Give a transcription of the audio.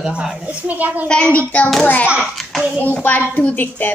इसमें क्या करना? फैन दिखता वो है, वो पार्ट 2 दिखता है।